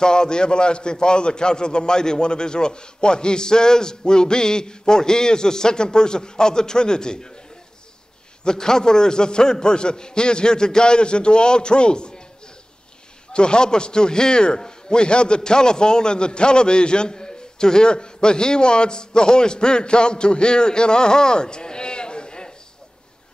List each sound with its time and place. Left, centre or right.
0.0 s a man's voice: centre
8.5 s a man's voice: centre
13.3 s a man's voice: left